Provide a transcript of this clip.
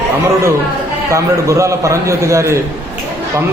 అమరుడు comrade గుర్రాల పరంజ్యోతి గారి 100వ